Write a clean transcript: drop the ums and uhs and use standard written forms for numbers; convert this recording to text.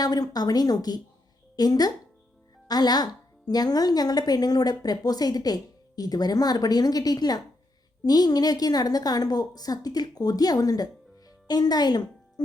എല്ലാവരും അവനെ നോക്കി. എന്ത്? അല്ല, ഞങ്ങൾ ഞങ്ങളുടെ പെണ്ണുങ്ങളോട് പ്രപ്പോസ് ചെയ്തിട്ടേ ഇതുവരെ മറുപടിയൊന്നും കിട്ടിയിട്ടില്ല. നീ ഇങ്ങനെയൊക്കെ നടന്ന് കാണുമ്പോൾ സത്യത്തിൽ കൊതിയാവുന്നുണ്ട്. എന്തായാലും.